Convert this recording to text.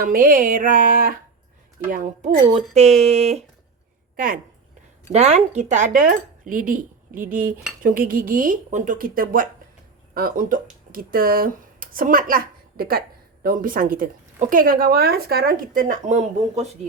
Merah, yang putih, kan? Dan kita ada lidi. Lidi cungkil gigi untuk kita buat, untuk kita sematlah dekat daun pisang kita. Okey kawan-kawan, sekarang kita nak membungkus dia.